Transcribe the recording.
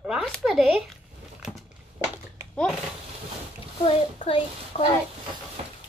Raspberry? What? Quite, quite, quite.